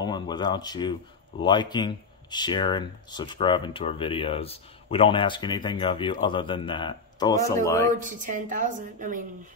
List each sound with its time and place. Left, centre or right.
0.0 s speech: centre
7.9 s a woman's voice: right